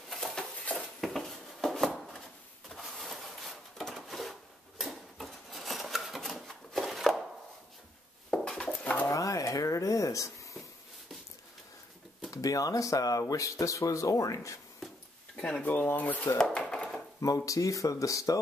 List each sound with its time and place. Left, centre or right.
0.1 s a sound: centre
2.8 s wood: centre
8.3 s dishes: centre
9.0 s a sound: left
12.3 s speech: left
15.3 s speech: centre
15.7 s speech: left
16.3 s dishes: centre
17.5 s speech: left